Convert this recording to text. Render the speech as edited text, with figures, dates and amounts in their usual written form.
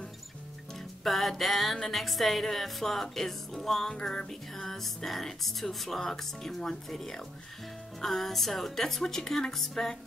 But then the next day the vlog is longer because then it's two vlogs in one video. So that's what you can expect.